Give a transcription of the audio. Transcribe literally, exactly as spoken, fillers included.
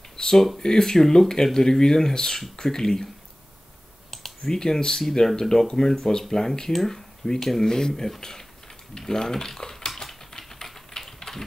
So if you look at the revision history quickly, we can see that the document was blank here. We can name it blank.